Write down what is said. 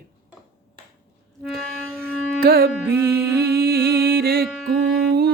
Kabir.